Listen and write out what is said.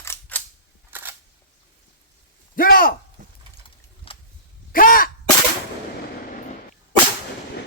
Zero. Kha.